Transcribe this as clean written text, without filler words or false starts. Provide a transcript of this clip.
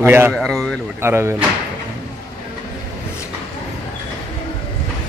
60,000 ఒకటి. 60,000.